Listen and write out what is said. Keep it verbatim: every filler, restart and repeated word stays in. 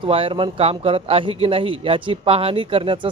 Wireman काम करत आहे की नाही याची पाहणी करण्याचं.